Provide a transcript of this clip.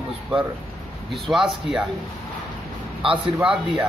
मुझ पर विश्वास किया है, आशीर्वाद दिया।